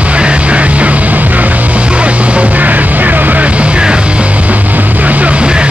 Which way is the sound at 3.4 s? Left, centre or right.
Right.